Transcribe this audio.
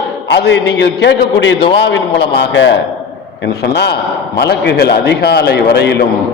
அது நீங்கள் கேட்கக்கூடிய துவாவின் மூலமாக என்று சொன்னா மலக்குகள் அதிகாலை வரையிலும்.